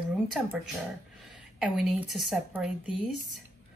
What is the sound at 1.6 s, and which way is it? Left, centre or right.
A woman's voice, centre.